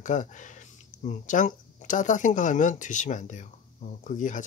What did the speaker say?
그러니까 짜다 생각하면 드시면 안 돼요. 그게 가장.